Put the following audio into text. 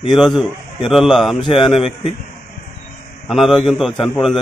ఈరోజు ఎర్రొల్ల అంశయ్య అనే వ్యక్తి అనారోగ్యంతో చనిపోవడం.